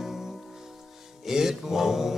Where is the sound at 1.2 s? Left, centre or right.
Centre.